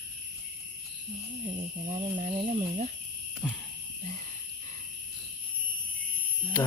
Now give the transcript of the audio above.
โอ้ยลูกหลานมันมาเลยนะมึงเนาะ